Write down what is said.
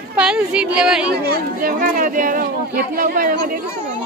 पाछो सीट लेवा आई।